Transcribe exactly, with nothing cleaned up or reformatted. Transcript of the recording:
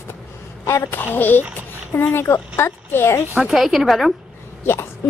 I have a cake, and then I go upstairs. A cake in your bedroom? Yes.